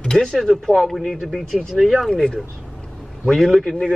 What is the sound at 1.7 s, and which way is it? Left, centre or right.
Speech, centre.